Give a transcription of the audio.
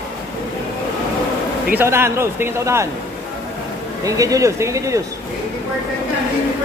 Tingin sa unahan, Rose. Tingin sa unahan. Tingin kay Julius. Tingin kay Julius.